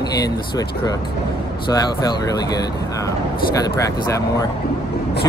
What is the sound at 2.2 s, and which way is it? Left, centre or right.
Speech, centre.